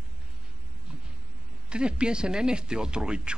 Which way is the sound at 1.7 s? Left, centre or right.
Right.